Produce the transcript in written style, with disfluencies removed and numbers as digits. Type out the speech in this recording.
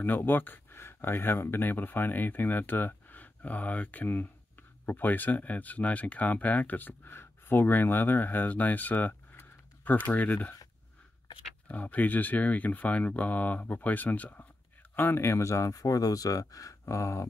Notebook. I haven't been able to find anything that can replace it. It's nice and compact. It's full grain leather. It has nice perforated pages here. You can find replacements on Amazon for those.